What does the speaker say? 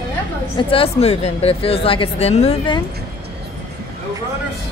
It's us moving, but it feels like it's them moving. No runners.